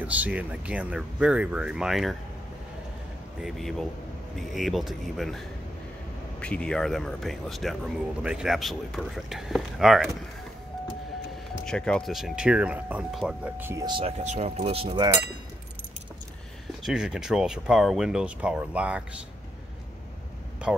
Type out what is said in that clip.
Can see it, and again, they're very, very minor. Maybe be able to even PDR them or a paintless dent removal to make it absolutely perfect. All right, check out this interior. I'm going to unplug that key a second so we don't have to listen to that. So here's your controls for power windows, power locks, power.